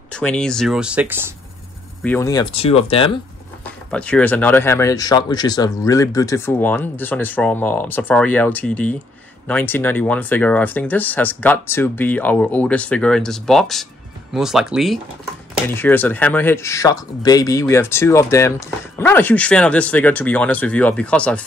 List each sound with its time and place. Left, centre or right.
0.1 s speech: centre
2.0 s speech: centre
3.6 s speech: centre